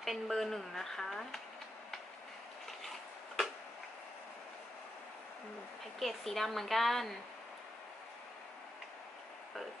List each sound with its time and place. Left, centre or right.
0.0 s speech: centre
5.9 s speech: centre